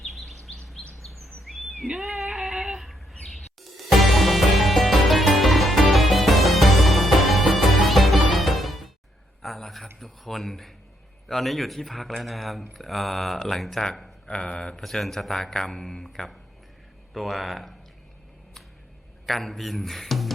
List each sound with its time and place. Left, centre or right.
0.0 s bird vocalization: centre
9.4 s a sound: centre
10.0 s speech: centre
14.3 s a man's voice: centre
14.8 s a man's voice: centre
19.2 s speech: centre